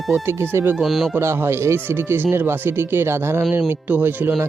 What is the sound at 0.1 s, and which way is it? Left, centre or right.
Speech, right.